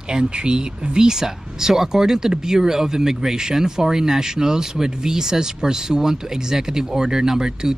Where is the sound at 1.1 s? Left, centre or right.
Centre.